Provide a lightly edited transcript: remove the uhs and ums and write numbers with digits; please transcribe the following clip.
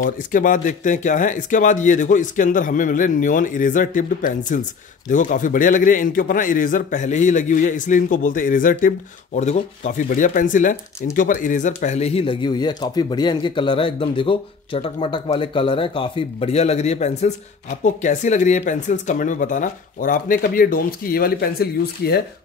और इसके बाद देखते हैं क्या है। इसके बाद ये देखो, इसके अंदर हमें मिल रहे हैं neon eraser tipped pencils. देखो काफ़ी बढ़िया लग रही है। इनके ऊपर ना इरेजर पहले ही लगी हुई है, इसलिए इनको बोलते हैं इरेजर टिप्ड। और देखो काफ़ी बढ़िया पेंसिल है, इनके ऊपर इरेजर पहले ही लगी हुई है। काफ़ी बढ़िया इनके कलर है, एकदम देखो चटक मटक वाले कलर है, काफ़ी बढ़िया लग रही है पेंसिल्स। आपको कैसी लग रही है पेंसिल्स कमेंट में बताना। और आपने कभी ये डोम्स की ये वाली पेंसिल यूज़ की है?